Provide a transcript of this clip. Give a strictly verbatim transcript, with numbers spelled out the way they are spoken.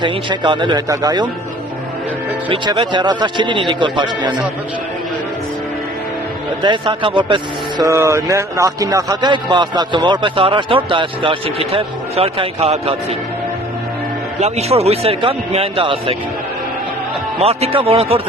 Թե ինչ ենք անելու հետագայում, մինչև այդ հեռացած չի լինի Նիկոլ Փաշինյանը։ Դե այս անգամ որպես նախկին նախագահ եք մասնակցում, որպես առաջնորդ դաշինքի, թե շարքային քաղաքացի։ Լավ, ինչ որ հույսեր կան, միայն դա ասեք։ Մարդիկ կան, որոնք որ